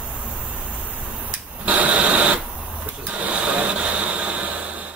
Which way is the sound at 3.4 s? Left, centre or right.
Right.